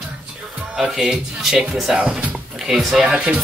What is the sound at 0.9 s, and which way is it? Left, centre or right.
Speech, centre.